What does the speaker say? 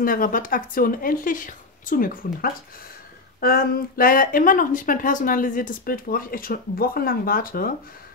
In der Rabattaktion endlich zu mir gefunden hat. Leider immer noch nicht mein personalisiertes Bild, worauf ich echt schon wochenlang warte.